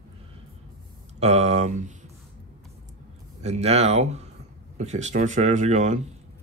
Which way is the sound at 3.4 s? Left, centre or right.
Right.